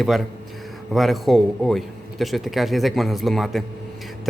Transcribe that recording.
Варехоу. Ой, це щось таке, аж язик можна зламати.